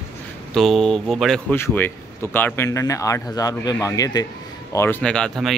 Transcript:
तो वो बड़े खुश हुए। तो कारपेंटर ने 8,000 रुपये मांगे थे और उसने कहा था मैं।